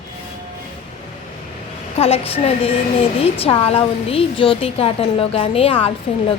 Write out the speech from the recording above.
Collection అనేది చాలా ఉంది. జ్యోతి కాటన్లో కానీ ఆల్ఫిన్లో.